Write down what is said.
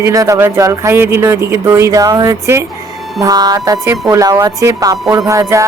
দিল, তারপরে জল খাইয়ে দিল। এদিকে দই দেওয়া হয়েছে, ভাত আছে, পোলাও আছে, পাঁপড় ভাজা।